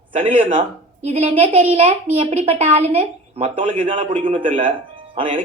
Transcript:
Sunny Leon தான். இதுல இருந்தே தெரியல நீ எப்படிப்பட்ட ஆளுன்னு. மத்தவங்களுக்கு எதனால பிடிக்கும்னு தெரியல, ஆனா எனக்கு.